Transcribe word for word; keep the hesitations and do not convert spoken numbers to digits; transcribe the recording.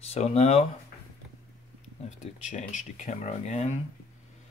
So now I have to change the camera again.